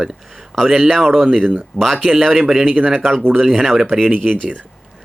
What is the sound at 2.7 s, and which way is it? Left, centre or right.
Speech, right.